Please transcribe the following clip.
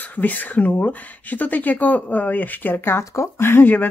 vyschnul, že to teď jako je štěrkátko, že ve